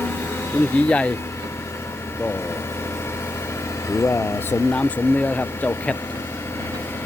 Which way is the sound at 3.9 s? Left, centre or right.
Left.